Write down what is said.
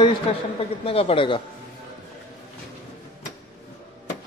Registration पे कितने का पड़ेगा?